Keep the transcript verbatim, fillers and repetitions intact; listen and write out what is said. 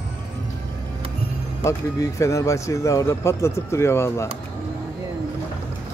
Bak bir büyük Fenerbahçeli de orada patlatıp duruyor vallahi.